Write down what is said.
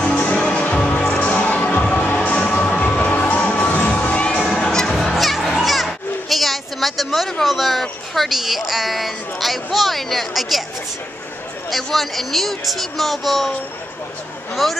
Hey guys, I'm at the Motorola party and I won a gift. I won a new T-Mobile.